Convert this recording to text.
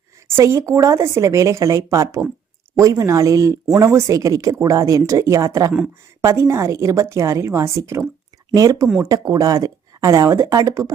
செய்யக்கூடாத சில வேலைகளை பார்ப்போம். ஓய்வு நாளில் உணவு சேகரிக்க கூடாது என்று யாத்திராகமம் 16:26 வாசிக்கிறோம். நெருப்பு மூட்டக்கூடாது, அதாவது அடுப்பு.